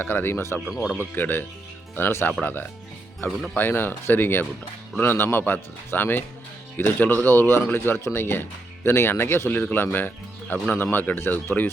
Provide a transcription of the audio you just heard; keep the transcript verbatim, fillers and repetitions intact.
சக்கரை அதிகமாக சாப்பிட்டோம்னா உடம்புக்கு கேடு, அதனால் சாப்பிடாத அப்படின்னு. பையனை சரிங்க அப்படின்னா. உடனே அந்த அம்மா பார்த்து, சாமி இதை சொல்கிறதுக்காக ஒரு வாரம் கழித்து வர சொன்னீங்க, இதை நீங்கள் அன்றைக்கே சொல்லியிருக்கலாமே அப்படின்னு அந்த அம்மா கேட்டுச்சு. அதுக்கு துறவி.